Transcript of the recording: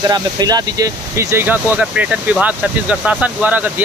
में फैला दीजिए। इस जगह को अगर पर्यटन विभाग छत्तीसगढ़ शासन द्वारा अगर दिया।